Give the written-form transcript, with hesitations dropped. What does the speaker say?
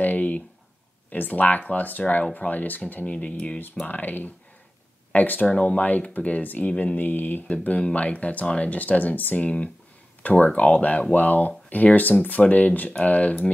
Is lackluster, I will probably just continue to use my external mic because even the boom mic that's on it just doesn't seem to work all that well. Here's some footage of me.